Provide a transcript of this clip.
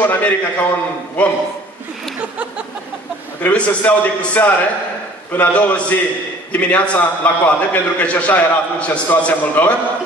În America ca un om. A trebuit să stau de cu seară până a doua zi dimineața la coadă, pentru că și așa era atunci situația în Moldova.